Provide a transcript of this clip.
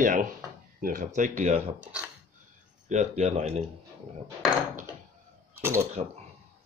อย่างนี่ครับใส่เกลือครับ เกลือหน่อยหนึ่งนะครับ ชูรสครับ